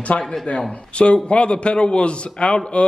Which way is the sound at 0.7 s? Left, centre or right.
Left.